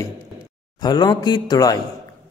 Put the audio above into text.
फलों की तुड़ाई।